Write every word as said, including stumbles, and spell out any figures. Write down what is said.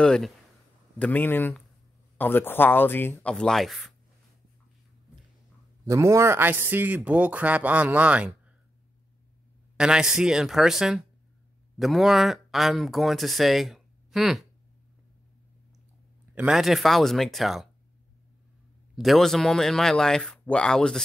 The meaning of the quality of life. The more I see bullcrap online and I see it in person, the more I'm going to say, hmm, imagine if I was M G T O W. There was a moment in my life where I was the